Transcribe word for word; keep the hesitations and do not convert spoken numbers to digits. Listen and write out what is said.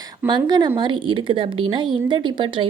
மங்கின மாதிரி இருக்குது அப்படின்னா இந்த டிப்பை ட்ரை.